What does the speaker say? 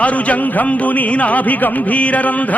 జంఘంబు నీనాభి గంభీర రంధ్ర.